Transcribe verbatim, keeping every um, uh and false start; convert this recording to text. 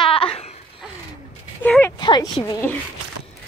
You touch me.